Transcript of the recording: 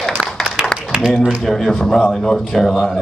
Me and Ricky are here from Raleigh, North Carolina.